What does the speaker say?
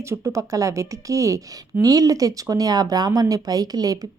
చుట్టుపక్కల వెతికి నీళ్లు తెచ్చుకొని ఆ బ్రాహ్మణ్ణి పైకి లేపి.